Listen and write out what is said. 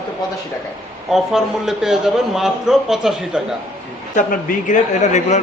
85 টাকায়। অফার মূল্যে পেয়ে যাবেন মাত্র 85 টাকা। আপনার বি গ্রেড, এটা রেগুলার।